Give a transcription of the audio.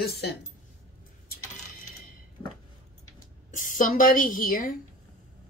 Listen. Somebody here.